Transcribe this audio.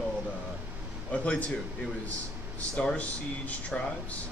Called I played two. It was Starsiege Tribes.